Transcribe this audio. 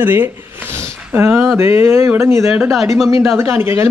അതെ, അതേ ഇവിടെ നിതയുടെ ഡാഡി മമ്മി ഉണ്ട്. അത് കാണിക്കാൻ.